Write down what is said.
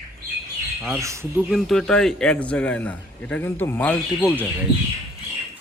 আর শুধু কিন্তু এটাই এক জায়গায় না, এটা কিন্তু মাল্টিপল জায়গায়।